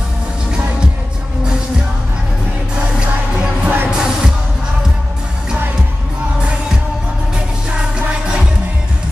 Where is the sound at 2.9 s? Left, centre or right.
Centre.